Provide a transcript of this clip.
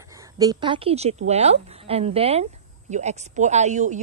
They package it well, and then you export, you